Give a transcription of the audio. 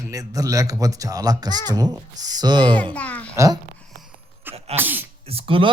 నిద్ర లేకపోతే చాలా కష్టము. సో స్కూల్లో.